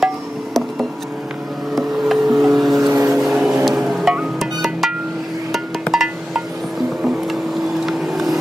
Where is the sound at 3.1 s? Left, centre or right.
Centre.